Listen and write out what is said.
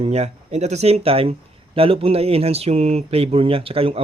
Niya. And at the same time, lalo po na-enhance yung flavor niya tsaka yung